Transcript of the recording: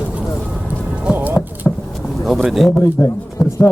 Добрий день. Добрий день.